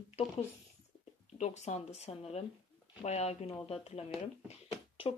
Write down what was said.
9.90'dı sanırım. Bayağı gün oldu, hatırlamıyorum. Çok